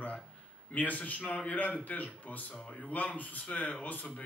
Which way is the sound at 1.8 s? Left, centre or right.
Left.